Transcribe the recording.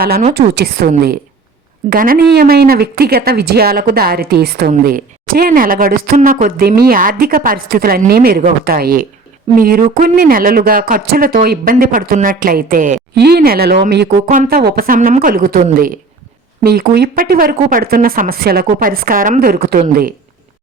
సూచిస్తుంది. గణనీయమైన వ్యక్తిగత విజయాలకు దారితీస్తుంది. వచ్చే నెల గడుస్తున్న కొద్దీ మీ ఆర్థిక పరిస్థితులన్నీ మెరుగవుతాయి. మీరు కొన్ని నెలలుగా ఖర్చులతో ఇబ్బంది పడుతున్నట్లయితే ఈ నెలలో మీకు కొంత ఉపశమనం కలుగుతుంది. మీకు ఇప్పటి వరకు పడుతున్న సమస్యలకు పరిష్కారం దొరుకుతుంది.